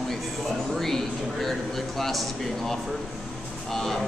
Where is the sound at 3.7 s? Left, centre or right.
Centre.